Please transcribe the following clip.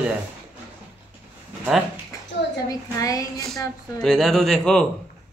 हैं? अभी खाएंगे तब। तो इधर तो देखो।